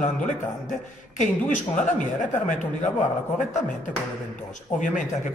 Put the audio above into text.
Le cande che induriscono la lamiera e permettono di lavorarla correttamente con le ventose. Ovviamente anche